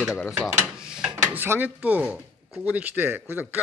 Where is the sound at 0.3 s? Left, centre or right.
Centre.